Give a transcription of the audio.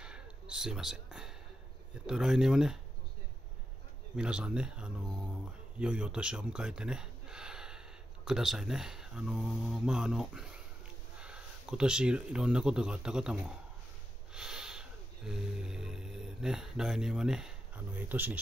すいません。来年はね、皆さんね、良いお年を迎えてね、くださいね。まあ、今年いろんなことがあった方も、ね、来年はね、ええ年に。